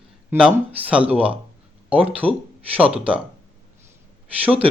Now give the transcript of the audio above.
নাম সালওয়া, অর্থ সততা। 17।